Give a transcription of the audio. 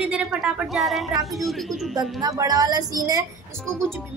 धीरे फटाफट जा रहा है। यहाँ पे जो कि कुछ गंदा बड़ा वाला सीन है, इसको कुछ।